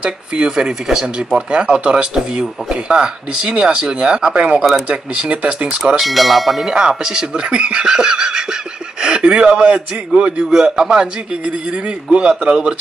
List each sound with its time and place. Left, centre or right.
0.0 s speech: centre
5.8 s speech: centre
6.7 s speech: centre
10.5 s speech: centre
11.4 s speech: right